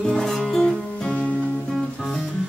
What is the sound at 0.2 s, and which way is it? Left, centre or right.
Music, centre.